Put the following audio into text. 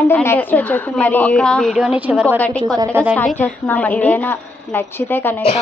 And next వచ్చేసి మరి వీడియోని చివరి వరకు చూసారు కదండి. చేస్తున్నామండి. ఏదైనా నచ్చితే కనుక.